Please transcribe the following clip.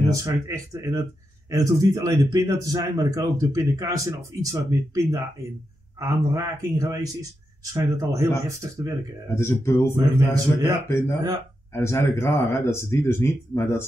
Dat schijnt echt, en het hoeft niet alleen de pinda te zijn, maar het kan ook de pindakaas zijn of iets wat met pinda in aanraking geweest is. Schijnt dat al heel heftig te werken. Het is een peulvrucht eigenlijk, pinda. Ja. En het is eigenlijk raar, hè, dat ze die dus niet, maar dat